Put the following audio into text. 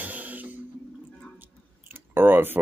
Alright,